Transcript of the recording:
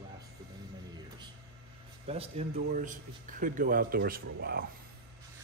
Last for many, many years. Best indoors, it could go outdoors for a while.